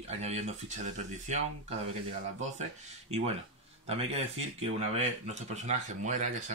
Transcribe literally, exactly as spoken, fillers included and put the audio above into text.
Añadiendo fichas de perdición cada vez que llega a las doce. Y bueno, también hay que decir que una vez nuestro personaje muera, ya sea